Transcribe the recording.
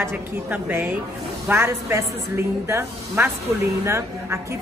Aqui também, várias peças lindas, masculina. Aqui.